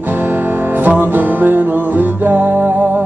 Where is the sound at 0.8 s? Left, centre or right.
Right.